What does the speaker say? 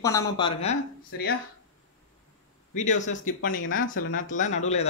பண்ணாமல் பாருங்கள், சரியா? வீடியோஸை ஸ்கிப் பண்ணிங்கன்னா சில நேரத்தில் நடுவில்.